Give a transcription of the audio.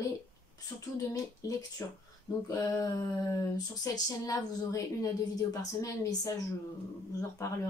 Surtout de mes lectures. Donc sur cette chaîne-là, vous aurez une à deux vidéos par semaine, mais ça, je vous en reparlerai.